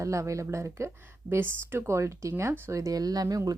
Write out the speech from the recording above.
அவைலபிளாக இருக்குது. Best குவாலிட்டிங்க. So இது எல்லாமே உங்களுக்கு.